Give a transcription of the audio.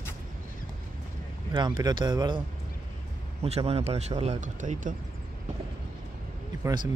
Gran pelota de Eduardo. Mucha mano para llevarla al costadito y ponerse en